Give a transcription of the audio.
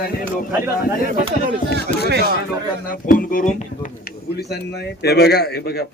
लोकांना फोन करून पोलिसांना हे बघा, हे बघा.